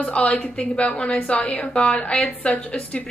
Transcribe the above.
Was all I could think about when I saw you. God, I had such a stupid